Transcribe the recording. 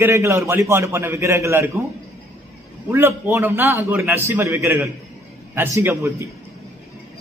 விக்கிரகங்கள், அவர் வழிபாடு பண்ண விக்கிரகங்களா இருக்கும். உள்ள போனோம்னா அங்க ஒரு நரசிம்மர் விக்கிரகம், நரசிங்கமூர்த்தி.